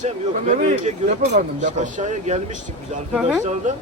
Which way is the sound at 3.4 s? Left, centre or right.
Right.